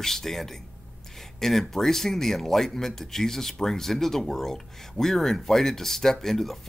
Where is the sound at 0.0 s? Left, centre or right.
Centre.